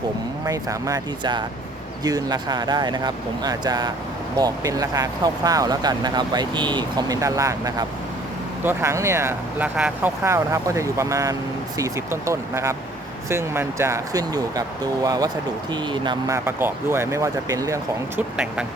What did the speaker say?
ผมไม่สามารถที่จะ ยืนราคาได้นะครับ ผมอาจจะบอกเป็นราคาคร่าวๆแล้วกันนะครับ ไว้ที่คอมเมนต์ด้านล่างนะครับ ตัวถังเนี่ยราคาคร่าวๆนะครับ ก็จะอยู่ประมาณ 40 ต้นๆนะครับ ซึ่งมันจะขึ้นอยู่กับตัววัสดุที่นำมาประกอบด้วย ไม่ว่าจะเป็นเรื่องของชุดแต่งต